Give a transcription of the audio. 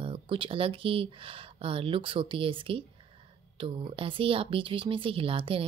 कुछ अलग he looks होती है इसकी। तो ऐसे ही आप बीच बीच में इसे हिलाते रहें।